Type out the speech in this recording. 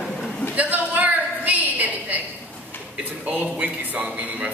Do the words mean anything? It's an old Winkie song meaning my